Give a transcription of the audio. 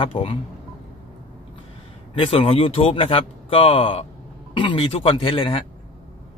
ครับผม ในส่วนของ YouTube นะครับ ก็ มีทุกคอนเทนต์เลยนะฮะ